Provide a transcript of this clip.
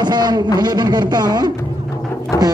सा निवेदन करता हूँ।